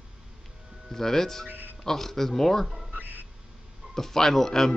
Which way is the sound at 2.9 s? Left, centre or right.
Right.